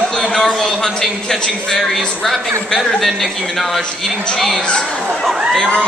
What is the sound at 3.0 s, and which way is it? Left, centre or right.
Speech, centre.